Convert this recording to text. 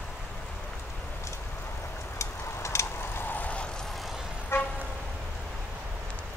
(no speech)